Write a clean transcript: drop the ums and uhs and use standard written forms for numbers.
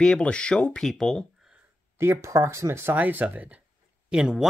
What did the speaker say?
Be able to show people the approximate size of it. In